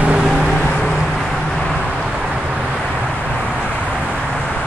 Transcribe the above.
(no speech)